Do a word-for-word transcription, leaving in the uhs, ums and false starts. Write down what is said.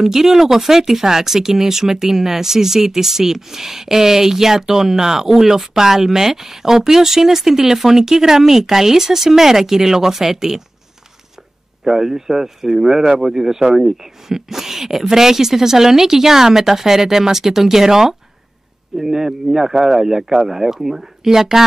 Κύριο Λογοθέτη θα ξεκινήσουμε την συζήτηση ε, για τον Ούλοφ Πάλμε, ο οποίος είναι στην τηλεφωνική γραμμή. Καλή σας ημέρα, κύριε Λογοθέτη. Καλή σας ημέρα από τη Θεσσαλονίκη. Ε, βρέχει στη Θεσσαλονίκη, για μεταφέρετε μας και τον καιρό. Είναι μια χαρά, λιακάδα έχουμε. Λιακάδα.